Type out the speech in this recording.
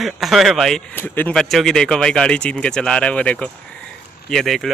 अबे भाई इन बच्चों की देखो भाई, गाड़ी छीन के चला रहा है वो, देखो ये देख लो।